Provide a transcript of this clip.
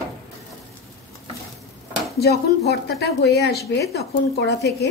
যখন ভর্তাটা হয়ে আসবে তখন কড়া থেকে